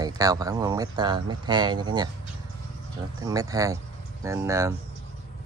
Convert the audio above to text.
Cao khoảng 1 mét, mét hai nha cả nhà, mét hai nên.